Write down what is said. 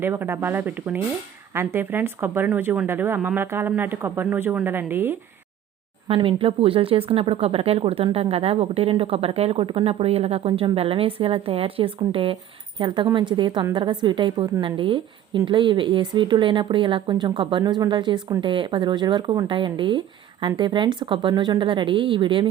ఒక డబ్బాలో పెట్టుకుని. అంతే ఫ్రెండ్స్, కొబ్బరి నూజు ఉండలు, అమ్మమ్మల కాలం నాటి కొబ్బరి నూజు ఉండలండి. మనం ఇంట్లో పూజలు చేసుకున్నప్పుడు కొబ్బరికాయలు కొడుతుంటాం కదా, 1-2 కొబ్బరికాయలు కొట్టుకున్నప్పుడు ఇలాగ కొంచెం బెల్లం వేసి ఇలా తయారు చేసుకుంటే హెల్త్కు మంచిది, తొందరగా స్వీట్ అయిపోతుందండి. ఇంట్లో ఏ స్వీటు లేనప్పుడు ఇలా కొంచెం కొబ్బరి నూజు ఉండలు చేసుకుంటే 10 రోజుల వరకు ఉంటాయండి. అంతే ఫ్రెండ్స్, కొబ్బరి నూజు ఉండలు రెడీ. ఈ వీడియో.